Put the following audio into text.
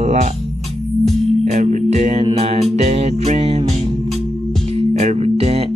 Lot. Every day and night daydreaming. Every day.